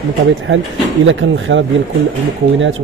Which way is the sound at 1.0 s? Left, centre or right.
Right.